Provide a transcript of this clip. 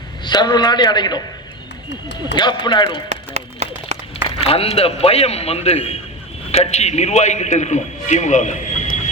சர்வ நாடி அடங்கிடும், கேப்புன்னு ஆயிடும். அந்த பயம் வந்து கட்சி நிர்வாகிகிட்ட இருக்கணும் திமுகவில்.